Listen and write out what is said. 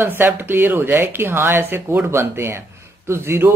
Concept clear हो जाए कि हाँ ऐसे कोड बनते हैं। तो 0